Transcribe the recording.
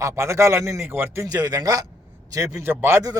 ఆ పథకాలన్నీ నీకు వర్తించే విధంగా చేపించే బాధ్యత.